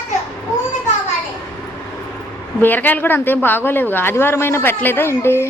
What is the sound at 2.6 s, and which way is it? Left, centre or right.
Speech, left.